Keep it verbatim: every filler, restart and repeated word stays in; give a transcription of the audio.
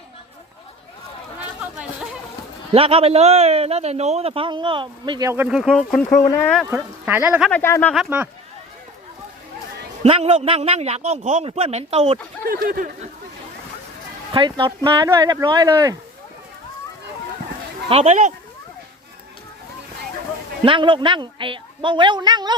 ลากเข้าไปเลย แล้วแต่หนูแต่พังก็ไม่เกี่ยวกันคุณครูคุณครูนะถ่ายได้แล้วครับอาจารย์มาครับมา นั่งลูกนั่งนั่งอยากอ้องโค้งเพื่อนเหม็นตูด ใครตดมาด้วยเรียบร้อยเลย เอาไปลูก นั่งลูกนั่งไอ้บเวลนั่งลูก